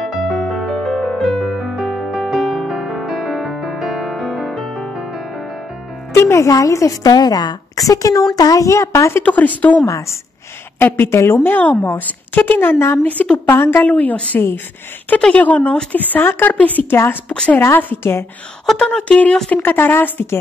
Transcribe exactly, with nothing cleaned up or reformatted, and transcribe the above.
Τη Μεγάλη Δευτέρα ξεκινούν τα Άγια Πάθη του Χριστού μας. Επιτελούμε όμως και την ανάμνηση του Πάγκαλου Ιωσήφ και το γεγονός της άκαρπης συκιάς που ξεράθηκε όταν ο Κύριος την καταράστηκε.